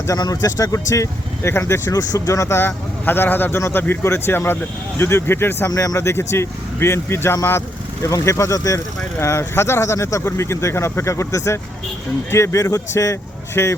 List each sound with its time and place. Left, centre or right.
0.2 s speech: left
1.9 s speech: left
5.7 s speech: left